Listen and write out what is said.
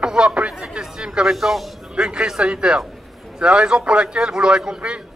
Pouvoir politique estime comme étant une crise sanitaire. C'est la raison pour laquelle, vous l'aurez compris,